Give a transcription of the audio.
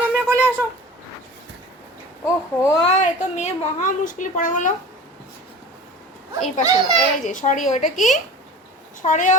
মেয়ে কোলে আসো। ও হো, এ তো মেয়ে মহা মুশকিলে পড়ে গেল। এই পাশে না, এই যে সরিও, এটা কি সরেও?